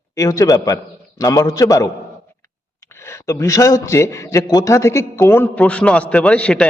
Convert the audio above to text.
এই হচ্ছে ব্যাপার। নাম্বার হচ্ছে 12। তো বিষয় হচ্ছে যে কোথা থেকে কোন প্রশ্ন আসতে পারে সেটা।